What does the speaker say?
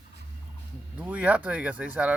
2 হাত হয়ে গেছে এই চারা।